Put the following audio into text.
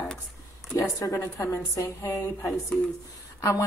Yes, they're going to come and say, hey, Pisces, I want